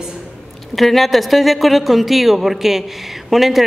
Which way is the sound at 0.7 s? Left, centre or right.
Centre.